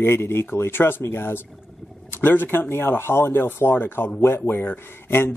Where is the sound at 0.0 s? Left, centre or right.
Left.